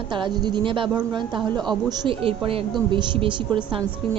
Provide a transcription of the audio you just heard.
তারা যদি দিনে ব্যবহার করেন তাহলে অবশ্যই এরপরে একদম বেশি বেশি করে সানস্ক্রিন।